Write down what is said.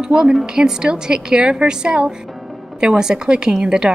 Woman can still take care of herself. There was a clicking in the dark.